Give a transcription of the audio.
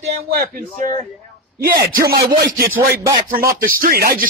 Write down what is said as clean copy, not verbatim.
Damn weapon, sir. Yeah, till my wife gets right back from up the street. I just.